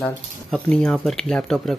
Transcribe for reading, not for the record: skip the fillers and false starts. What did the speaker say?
अपनी यहाँ पर लैपटॉप रख।